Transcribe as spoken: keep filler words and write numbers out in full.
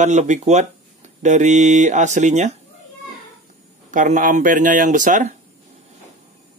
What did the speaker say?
Lebih kuat dari aslinya karena ampernya yang besar.